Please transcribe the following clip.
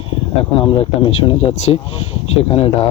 এখন আমরা একটা মিশনে যাচ্ছি, সেখানে।